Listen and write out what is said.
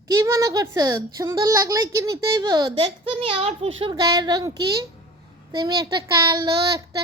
কি মনে করছো, সুন্দর লাগলে কি নিতে হইব? দেখছো নি আমার পশুর গায়ের রং কি? তুমি একটা কালো একটা।